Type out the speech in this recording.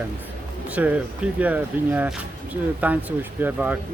Przy piwie, winie, przy tańcu, śpiewach.